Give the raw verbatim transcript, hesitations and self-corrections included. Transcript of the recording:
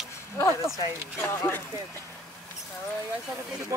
Ja, dat zei hij. Ja, oké. Nou, jij zat op de